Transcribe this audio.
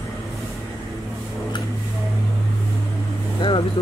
Nana biso.